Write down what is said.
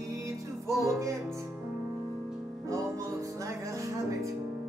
To forget, almost like a habit.